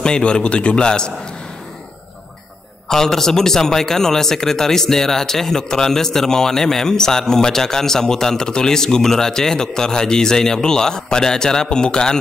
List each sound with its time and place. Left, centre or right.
0.0 s a man's voice: centre
2.9 s speech: centre